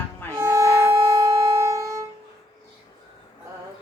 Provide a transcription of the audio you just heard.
ใหม่นะครับ